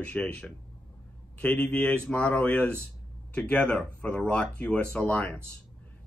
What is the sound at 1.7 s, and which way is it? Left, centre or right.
Speech, left.